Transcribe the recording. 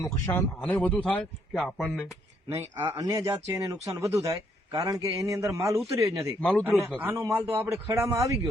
નુકસાન આને વધુ થાય કે આપણને? નહીં, આ અન્ય જાત છે એને નુકસાન વધુ થાય, કારણ કે એની અંદર માલ ઉતર્યો જ નથી. માલ ઉતર્યો જ નથી. આનો માલ તો આપણે ખડામાં આવી ગયો.